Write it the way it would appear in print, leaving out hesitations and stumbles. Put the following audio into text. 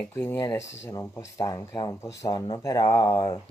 E quindi adesso sono un po' stanca, un po' sonno, però.